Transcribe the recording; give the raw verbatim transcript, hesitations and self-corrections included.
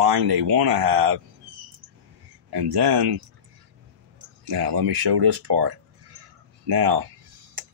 Line they want to have. And then, now let me show this part. Now,